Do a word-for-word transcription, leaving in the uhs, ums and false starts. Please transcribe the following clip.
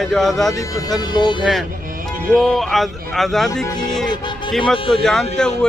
जो आज़ादी पसंद लोग हैं वो आज़ादी की कीमत को जानते हुए।